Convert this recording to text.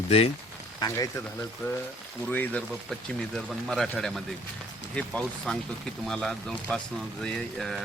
सांगायचं झालं तर पूर्व विदर्भ, पश्चिम विदर्भ आणि मराठवाड्यामध्ये हे पाऊस सांगतो की तुम्हाला जवळपास जे.